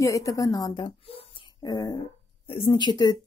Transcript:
Этого надо. Значит,